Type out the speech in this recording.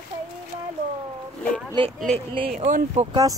Sa ilalom. Leon Pukas.